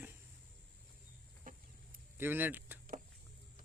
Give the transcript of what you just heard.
Cabinet.